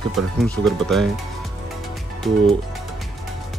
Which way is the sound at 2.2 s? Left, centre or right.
Centre.